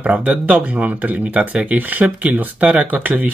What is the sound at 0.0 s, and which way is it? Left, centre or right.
Speech, right.